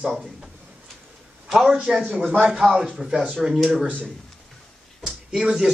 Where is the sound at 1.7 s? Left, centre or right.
Centre.